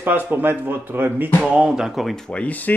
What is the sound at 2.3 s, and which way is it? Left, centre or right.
Speech, centre.